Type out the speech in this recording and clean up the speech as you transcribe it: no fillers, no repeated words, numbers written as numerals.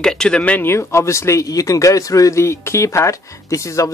Get to the menu, obviously you can go through the keypad. This is